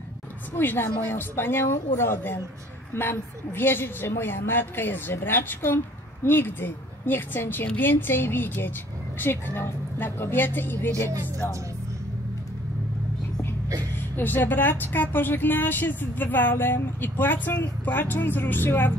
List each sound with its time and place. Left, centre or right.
0.6 s speech: left
11.1 s speech: right
14.1 s speech: left